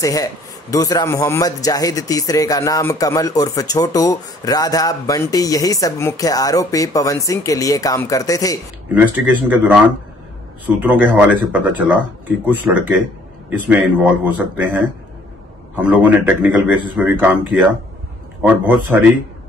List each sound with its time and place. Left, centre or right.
0.0 s speech: centre
8.9 s a man's voice: centre
10.8 s a man's voice: centre
15.7 s a man's voice: centre